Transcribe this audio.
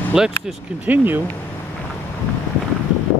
Let's just continue.